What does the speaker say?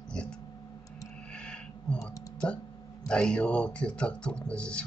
Нет. Вот так. Да елки, так трудно здесь.